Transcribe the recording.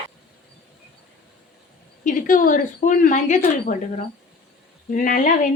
இதுக்கு ஒரு ஸ்பூன் மஞ்சள் தூள் போட்டுக்கிறோம். நல்லா.